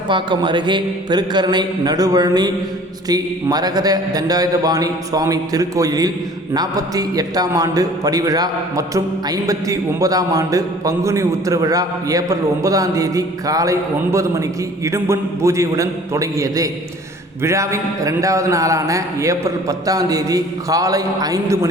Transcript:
பாக்கம் அருகே பெருக்கரணை நடுவழனி ஸ்ரீ மரகத தண்டாயுதபாணி சுவாமி திருக்கோயிலில் 48ஆம் ஆண்டு படிவிழா மற்றும் 59ஆம் ஆண்டு பங்குனி உத்திர விழா ஏப்ரல் 9ஆம் தேதி காலை 9 மணிக்கு இடும்பன் பூஜையுடன் தொடங்கியது. விழாவின் இரண்டாவது நாளான ஏப்ரல் 10ஆம் தேதி காலை 5 மணி.